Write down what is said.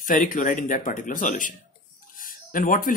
ferric chloride in that particular solution. Then what will